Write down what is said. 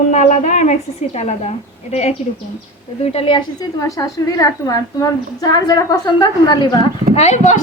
আলাদা আর maxi seat আলাদা, এটা একই রকম। তো দুইটা নিয়ে আসিছি, তোমার শাশুড়ির আর তোমার, তোমার যার যেটা পছন্দ তোমরা নিবা। এই।